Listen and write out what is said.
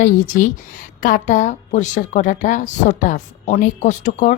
Easy, কাটা পরিষ্কার করাটা সো টাফ, অনেক কষ্টকর।